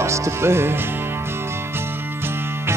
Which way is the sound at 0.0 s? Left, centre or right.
Right.